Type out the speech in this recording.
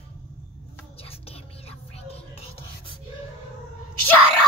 Just give me the freaking tickets. Shut up!